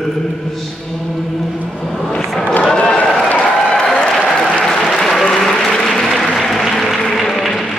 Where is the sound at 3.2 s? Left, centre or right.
Left.